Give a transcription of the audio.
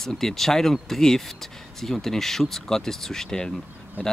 Und die Entscheidung trifft, sich unter den Schutz Gottes zu stellen.